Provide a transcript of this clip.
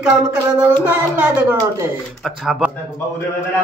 کم کرݨ والا اللہ دے ناں تے۔ اچھا۔